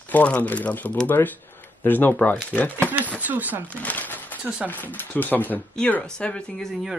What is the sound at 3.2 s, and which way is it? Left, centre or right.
Speech, right.